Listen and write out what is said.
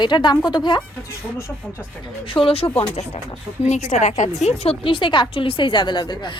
এটার দাম কত ভাইয়া? 1650 টাকা। 1650 টাকা। নেক্সটটা দেখাচ্ছি, 36 থেকে 48 সাইজ অ্যাভেলেবেল।